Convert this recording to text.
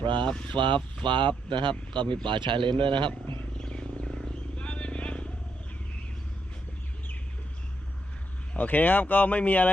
ฟ้าฟ้าฟ้านะครับ ก็มีป่าชายเลนด้วยนะครับ โอเคครับก็ไม่มีอะไร